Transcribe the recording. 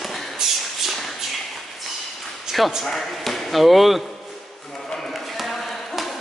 Komm. Jawohl.